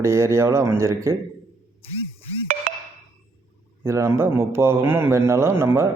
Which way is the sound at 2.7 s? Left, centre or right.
Right.